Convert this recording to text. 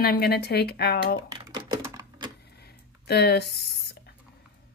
And I'm going to take out this.